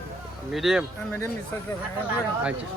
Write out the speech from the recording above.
Medium. হ্যাঁ, medium size. আচ্ছা।